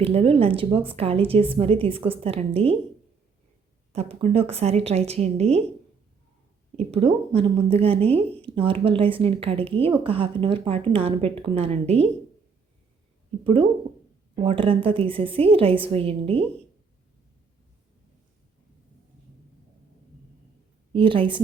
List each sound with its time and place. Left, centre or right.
0.0 s a woman's voice: right
3.9 s a woman's voice: right
6.7 s a woman's voice: right
13.4 s a woman's voice: right
20.9 s a woman's voice: centre